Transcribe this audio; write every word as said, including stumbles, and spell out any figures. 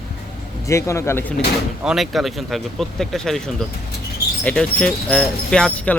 যে কোনো কালেকশন নিতে পারবেন, অনেক কালেকশন থাকবে, প্রত্যেকটা শাড়ি সুন্দর। এটা হচ্ছে পেঁয়াজ কালার।